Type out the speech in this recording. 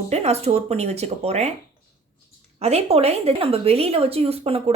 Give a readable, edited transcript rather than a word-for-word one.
நான் ஸ்டோர் பண்ணி வச்சுக்க போகிறேன். அதே போல் இந்த நம்ம வெளியில் வச்சு யூஸ் பண்ணக்கூடாது.